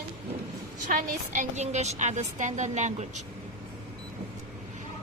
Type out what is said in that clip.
Chinese and English are the standard language.